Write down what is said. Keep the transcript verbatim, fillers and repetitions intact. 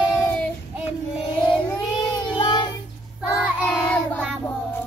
And may we live forevermore.